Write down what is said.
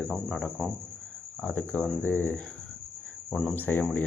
நடக்கும். அதுக்கு வந்து ஒன்றும் செய்ய முடியாது.